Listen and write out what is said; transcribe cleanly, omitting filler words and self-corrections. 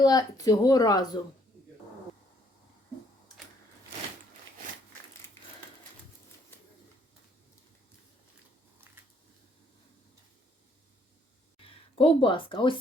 Цього разу. Ковбаска. Ось.